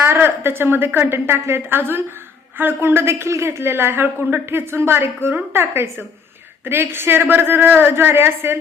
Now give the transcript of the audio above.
त्याच्यामध्ये कंटेंट टाकले आहेत. अजून हळकुंड देखील घेतलेला आहे. हळकुंड ठेचून बारीक करून टाकायचं. तर एक शेरभर जर ज्वारी असेल.